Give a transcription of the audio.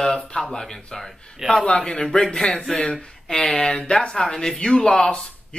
Pop locking, sorry. Yeah. Pop locking and breakdancing, and that's how. And if you lost,